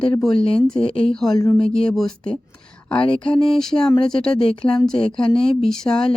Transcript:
বললেন যে এই হল রুমে গিয়ে বসতে। আর এখানে এসে আমরা যেটা দেখলাম যে এখানে বিশাল।